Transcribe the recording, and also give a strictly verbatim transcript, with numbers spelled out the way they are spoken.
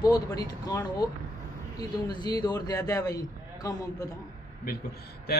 बहुत बड़ी दुकान हो, इदों मजीद और ज़्यादा भाई कम बधां। बिल्कुल। ते।